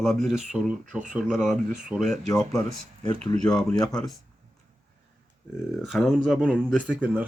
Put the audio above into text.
Alabiliriz. Çok sorular alabiliriz. Soruya cevaplarız. Her türlü cevabını yaparız. Kanalımıza abone olun. Destek verin.